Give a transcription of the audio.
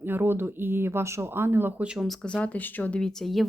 роду і вашого ангела, хочу вам сказати, що, дивіться, є.